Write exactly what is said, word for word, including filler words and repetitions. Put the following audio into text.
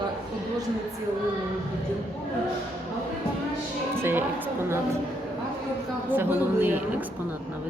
Художниці Олени Нікітенкової, але вона ще й Це експонат. Авторка Це головний гобелену. Експонат на.